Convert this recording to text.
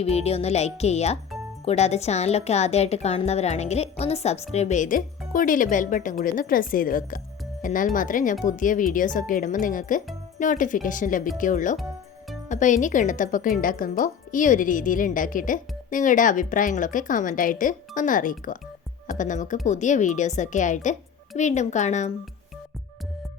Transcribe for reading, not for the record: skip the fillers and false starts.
Video ഒന്ന് like ചെയ്യുക. കൂടാതെ ചാനലൊക്കെ ആദ്യമായിട്ട് കാണുന്നവരാണെങ്കിൽ ഒന്ന് സബ്സ്ക്രൈബ് ചെയ്ത് കൂടിയിൽ ബെൽ ബട്ടൺ കൂടി ഒന്ന് പ്രസ് ചെയ്ത് വെക്കുക. എന്നാൽ മാത്രമേ ഞാൻ പുതിയ വീഡിയോസൊക്കെ ഇടുമ്പോൾ നിങ്ങൾക്ക് നോട്ടിഫിക്കേഷൻ ലഭിക്കുകയുള്ളൂ. അപ്പോൾ ഇനി കിണ്ണത്തപ്പൊക്കെ ഉണ്ടാക്കുമ്പോൾ ഈ ഒരു രീതിയിൽ ഉണ്ടാക്കിയിട്ട് നിങ്ങളുടെ അഭിപ്രായങ്ങളൊക്കെ കമൻറ്റായിട്ട് ഒന്ന് അറിയിക്കുക. അപ്പം നമുക്ക് പുതിയ വീഡിയോസൊക്കെ ആയിട്ട് വീണ്ടും കാണാം.